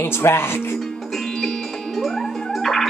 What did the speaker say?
Back.